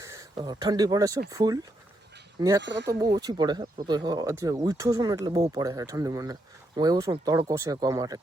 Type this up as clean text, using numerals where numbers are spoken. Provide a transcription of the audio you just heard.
ઠંડી પડે છે ફૂલ. ત્યાં કરતાં તો બહુ ઓછી પડે છે, તો અત્યારે ઉઠો છું ને એટલે બહુ પડે છે ઠંડી મને. હું આવ્યો છું તડકો શેકવા માટે.